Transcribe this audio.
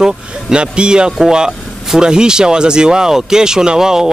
Na pia kuwafurahisha wazazi wao kesho na wao.